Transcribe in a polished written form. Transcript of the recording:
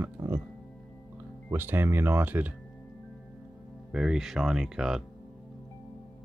Oh, West Ham United. Very shiny card.